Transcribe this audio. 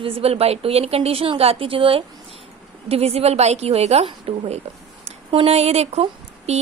Divisible by 2، یعنی کنڈیشن لگاتی جدوں ایہہ ڈویزیبل بائی کی ہوئے گا؟ 2 ہوئے گا۔ ہن ایہہ دیکھو۔